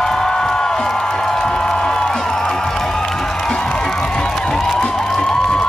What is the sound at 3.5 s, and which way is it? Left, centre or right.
Music, left.